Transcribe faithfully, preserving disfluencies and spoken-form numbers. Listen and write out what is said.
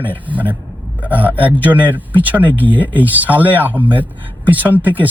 মানে একজনের পিছনে গিয়ে এই সালেহ আহমেদ পিছন থেকে।